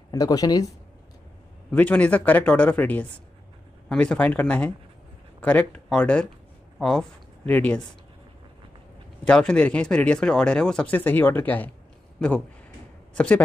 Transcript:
And the question is which one is the correct order of radius. हमें इसमें find करना है correct order of radius. चार option दे रखे हैं, इसमें रेडियस का जो ऑर्डर है वो सबसे सही ऑर्डर क्या है। देखो सबसे